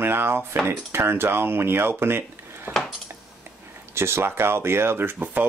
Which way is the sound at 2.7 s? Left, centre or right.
Right.